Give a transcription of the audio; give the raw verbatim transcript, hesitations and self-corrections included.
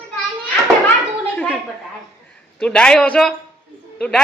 આપણે બાંધવું નહીં થાય બટા. તું ડાયો છો, તું.